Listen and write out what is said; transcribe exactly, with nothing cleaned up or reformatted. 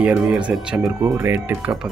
Dear viewers, अच्छा मेरे को रेड टेप का पता।